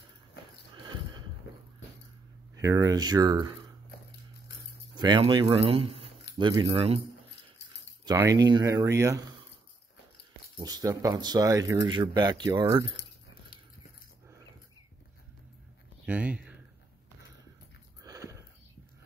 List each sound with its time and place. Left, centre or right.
2.6 s speech: centre
4.9 s speech: centre
8.0 s speech: centre
10.6 s speech: centre
16.1 s speech: centre
18.0 s a sound: centre